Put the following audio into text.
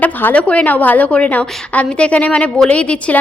ভালো করে নাও, ভালো করে নাও। আমি তো এখানে মানে বলেই দিচ্ছিলাম।